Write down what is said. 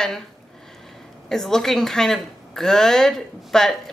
Is looking kind of good, but